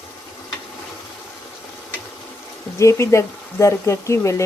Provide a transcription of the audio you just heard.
JP దర్గాకి వెళ్ళే.